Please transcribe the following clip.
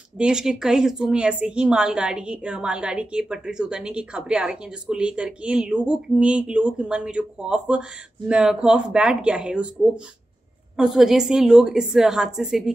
देश के कई हिस्सों में ऐसे ही मालगाड़ी के पटरी से उतरने की खबरें आ रही हैं, जिसको लेकर के लोगों के मन में जो खौफ बैठ गया है, उसको उस वजह से लोग इस हादसे से भी।